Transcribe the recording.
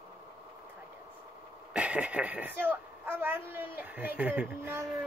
Kind of. So I'm gonna make another.